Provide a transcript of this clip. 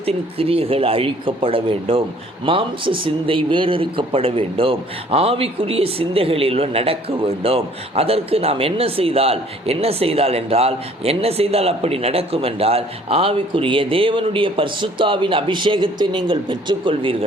கிரியைகள் அழிக்கப்பட வேண்டும். மாம்ச சிந்தை வேறறுக்கப்பட வேண்டும். ஆவிக்குரிய சிந்தைகளில் நடக்க வேண்டும். அதற்கு நாம் என்ன செய்தால் அப்படி நடக்கும் என்றால், ஆவிக்குரிய தேவனுடைய பரிசுத்தாவின் அபிஷேகத்தை நீங்கள் பெற்றுக்கொள்வீர்கள்.